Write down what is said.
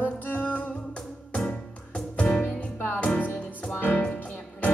Do. Too many bottles of this wine we can't pronounce.